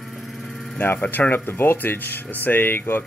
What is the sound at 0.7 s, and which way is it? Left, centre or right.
Speech, left.